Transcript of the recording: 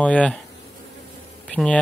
Moje pnie.